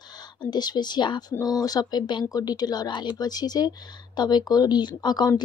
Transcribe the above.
अनि त्यसपछि आफ्नो सबै ब्याङ्कको डिटेलहरू हालेपछि चाहिँ तपाईँको अकाउन्ट।